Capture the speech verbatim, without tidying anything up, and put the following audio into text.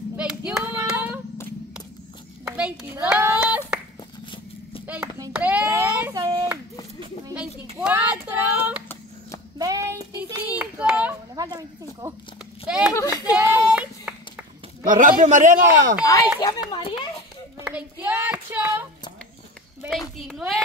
veintiuno, veintidós, veintitrés, veinticuatro, veinticinco. Le falta veinticinco. veintiséis. ¡Más rápido, Mariela! ¡Ay, ya me mareé! veintiocho, veintinueve.